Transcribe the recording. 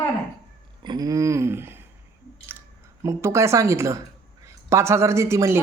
नाही. मग तू काय सांगितलं? 5,000 देते म्हणली.